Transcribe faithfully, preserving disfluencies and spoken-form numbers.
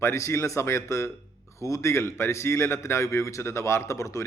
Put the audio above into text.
പരിശീലന സമയത്ത് ഹൂതികൾ പരിശീലനത്തിനായി ഉപയോഗിച്ചതെന്ന വാർത്ത പുറത്തു.